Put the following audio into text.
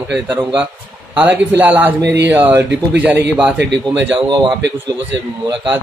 देता रहूंगा। हालांकि फिलहाल आज मेरी डिपो भी जाने की बात है, डिपो में जाऊंगा, वहां पे कुछ लोगों से मुलाकात।